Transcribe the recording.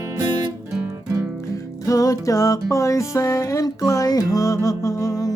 เธอจากไปแสนไกลห่าง